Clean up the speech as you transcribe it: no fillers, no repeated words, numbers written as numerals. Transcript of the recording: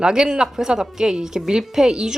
락앤락 회사답게 이렇게 밀폐 2중.